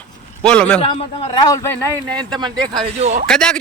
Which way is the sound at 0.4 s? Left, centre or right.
Centre.